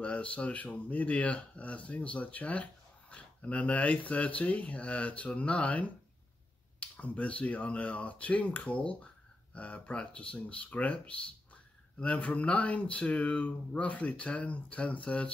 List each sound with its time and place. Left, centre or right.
0.0 s speech: left